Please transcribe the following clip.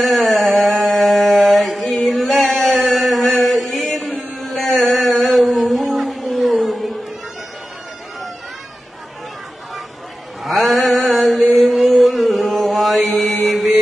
إله إلا هو عالم الغيب.